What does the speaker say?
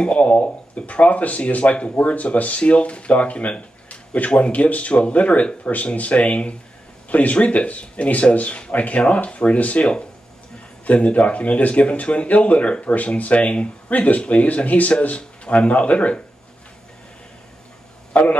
All, the prophecy is like the words of a sealed document, which one gives to a literate person saying, "Please read this." And he says, "I cannot, for it is sealed." Then the document is given to an illiterate person saying, "Read this, please." And he says, "I'm not literate." I don't know.